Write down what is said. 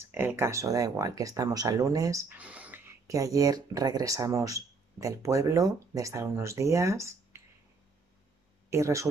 El caso, da igual, que estamos al lunes, que ayer regresamos del pueblo, de estar unos días, y resulta